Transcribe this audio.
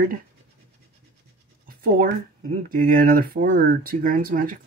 A 4. You get another 4 or 2 grinds magically.